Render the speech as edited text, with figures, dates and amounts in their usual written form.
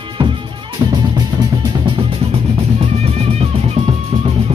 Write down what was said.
(no speech)